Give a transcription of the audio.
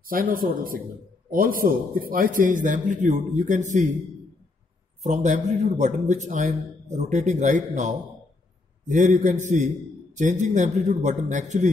Sinusoidal signal. Also, if I change the amplitude, you can see from the amplitude button, which I am rotating right now, here you can see changing the amplitude button actually.